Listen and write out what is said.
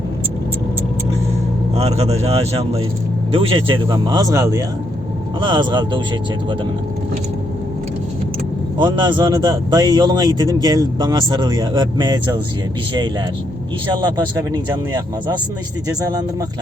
Arkadaş akşamlayın. Dövüş edecektik ama az kaldı ya. Allah az kaldı dövüş edecektik adamına. Ondan sonra da dayı yoluna git dedim, gel bana sarıl ya, öpmeye çalışıyor bir şeyler. İnşallah başka birinin canını yakmaz. Aslında işte cezalandırmak lazım.